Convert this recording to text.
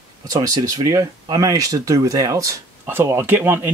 By the time you see this video, I managed to do without. I thought, well, I'll get one.